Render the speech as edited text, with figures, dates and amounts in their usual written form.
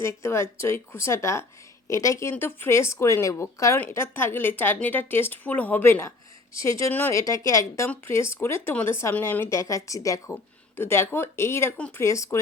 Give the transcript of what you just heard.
দেখতে পাচ্ছ এই খোসাটা, এটা কিন্তু ফ্রেশ করে নেব, কারণ এটা থাকলে চাটনিটা টেস্টফুল হবে না। সেজন্য এটাকে একদম ফ্রেশ করে তোমাদের সামনে আমি দেখাচ্ছি। দেখো তো, দেখো এই রকম ফ্রেশ করে।